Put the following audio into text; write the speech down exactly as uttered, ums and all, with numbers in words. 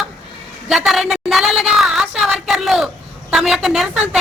గత రెండు నెలలుగా ఆశా వర్కర్లు తమ యొక్క నిరసన.